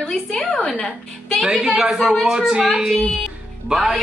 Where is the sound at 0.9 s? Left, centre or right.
Centre.